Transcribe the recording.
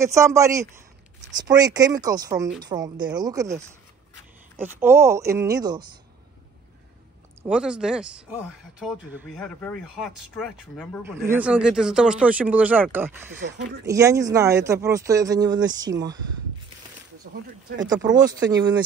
Somebody spray chemicals from there. Look at this. It's all in needles. What is this? Oh, I told you that we had a very hot stretch, remember? When Винсент говорит, из-за того, что очень было жарко. Я не знаю, это просто, это невыносимо. Это просто невыносимо.